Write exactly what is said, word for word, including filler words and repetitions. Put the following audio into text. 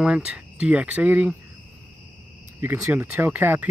D X eighty. You can see on the tail cap